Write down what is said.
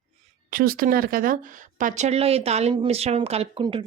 చూస్తున్నారు కదా, పచ్చడిలో ఈ తాలింపు మిశ్రమం కలుపుకుంటుంటే.